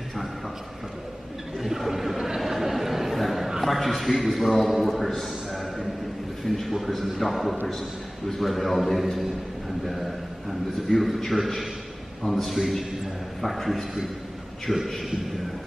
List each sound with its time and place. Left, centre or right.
1.6 s a sound: centre
3.6 s a man's voice: centre
10.9 s a man's voice: centre
14.7 s a man's voice: left